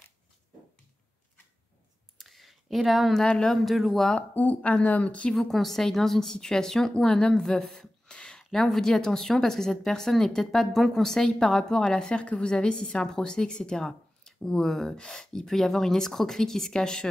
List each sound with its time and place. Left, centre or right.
2.1 s a sound: centre
3.3 s a woman's voice: centre
3.6 s speech: centre
4.3 s speech: left
4.6 s speech: left
5.3 s a woman's voice: centre